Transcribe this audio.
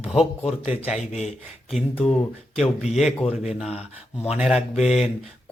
ভোগ করতে চাইবে, কিন্তু কেউ বিয়ে করবে না। মনে রাখবেন।